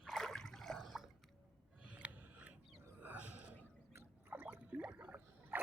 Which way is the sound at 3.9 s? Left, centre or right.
Right.